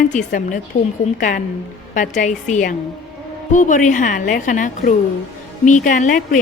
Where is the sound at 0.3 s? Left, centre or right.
Left.